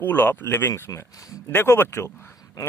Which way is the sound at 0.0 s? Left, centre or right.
Left.